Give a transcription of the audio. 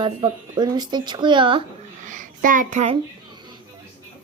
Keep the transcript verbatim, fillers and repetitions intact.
Bak, önümüzde çıkıyor zaten.